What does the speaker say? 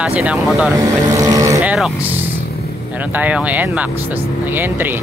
Klase ng motor. Aerox. Meron tayong NMAX, tapos N3.